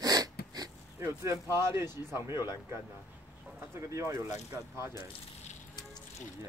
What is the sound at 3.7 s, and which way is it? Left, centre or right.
Speech, right.